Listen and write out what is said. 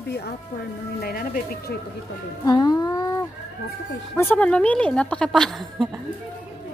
Be upper mo hinay na ba picture ko dito. Ah. Unsa man mamili na ta kay pa.